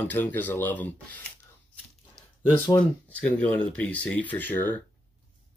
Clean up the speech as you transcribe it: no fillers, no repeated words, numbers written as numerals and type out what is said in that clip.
To them because I love them. This one is going to go into the PC for sure.